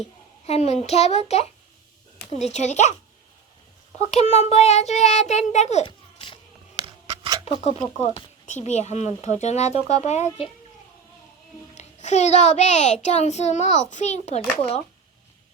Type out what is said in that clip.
한번 켜볼게. 근데 저리가! 포켓몬 보여줘야 된다고. 포코포코 TV에 한번 도전하러 가봐야지. 클럽에 정스모 퀸 버리고요.